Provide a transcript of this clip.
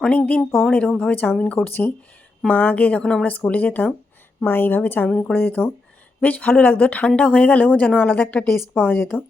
অনেক দিন পর এরকমভাবে চাউমিন করছি। মা আগে যখন আমরা স্কুলে যেতাম, মা এইভাবে চাউমিন করে দিত, বেশ ভালো লাগতো। ঠান্ডা হয়ে গেলেও যেন আলাদা একটা টেস্ট পাওয়া যেত।